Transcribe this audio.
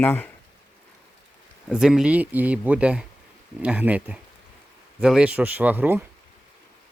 На землі і буде гнити. Залишу швагру.